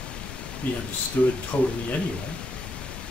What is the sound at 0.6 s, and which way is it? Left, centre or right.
Speech, left.